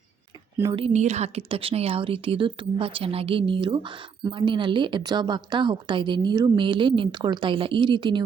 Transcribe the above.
ನೋಡಿ, ನೀರು ಹಾಕಿದ ತಕ್ಷಣ ಯಾವ ರೀತಿ ಇದು ತುಂಬ ಚೆನ್ನಾಗಿ ನೀರು ಮಣ್ಣಿನಲ್ಲಿ ಅಬ್ಸಾರ್ಬ್ ಆಗ್ತಾ ಹೋಗ್ತಾ ಇದೆ. ನೀರು ಮೇಲೆ ನಿಂತ್ಕೊಳ್ತಾ ಇಲ್ಲ. ಈ ರೀತಿ ನೀವು.